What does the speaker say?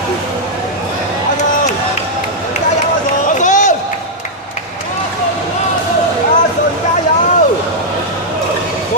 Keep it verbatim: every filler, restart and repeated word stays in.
阿順，加油阿順！阿順，阿順加油！